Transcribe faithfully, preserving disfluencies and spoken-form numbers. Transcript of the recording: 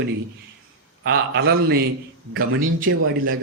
ఆ అలల్ని గమనించేవాడిలాగా.